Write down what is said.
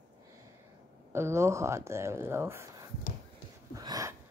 Aloha there, love.